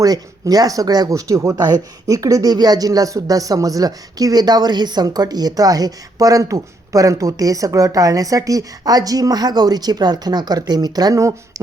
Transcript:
या सगळ्या गोष्टी होत आहेत. इकडे देवी आजींना सुद्धा समजलं की वेदावर हे संकट येतं आहे, परंतु ते सगळं टाळण्यासाठी आजी महागौरीची प्रार्थना करते. मित्रांनो.